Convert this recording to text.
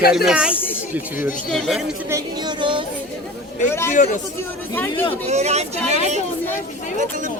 Kermes geçiriyoruz burada. Müşterilerimizi bekliyoruz. Bekliyoruz. Öğrencilere katılım.